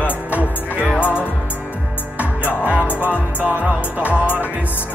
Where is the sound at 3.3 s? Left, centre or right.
Right.